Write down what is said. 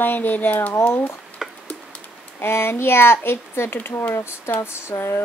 Landed at all. And yeah, it's the tutorial stuff, so.